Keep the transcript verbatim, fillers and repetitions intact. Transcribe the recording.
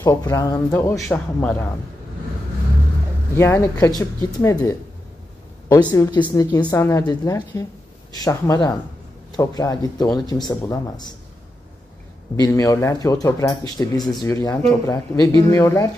Toprağında o Şahmaran. Yani kaçıp gitmedi. Oysa ülkesindeki insanlar dediler ki Şahmaran toprağa gitti, onu kimse bulamaz. Bilmiyorlar ki o toprak işte biziz, yürüyen toprak ve bilmiyorlar ki.